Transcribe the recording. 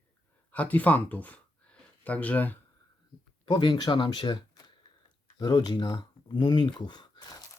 Hatifantów. Także powiększa nam się rodzina muminków.